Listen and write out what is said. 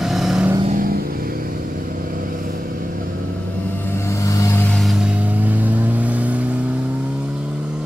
(no speech)